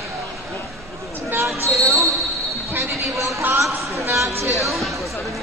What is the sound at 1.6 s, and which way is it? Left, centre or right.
Basketball bounce, right.